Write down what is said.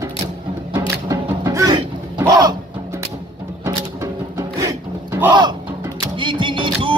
Itini tu.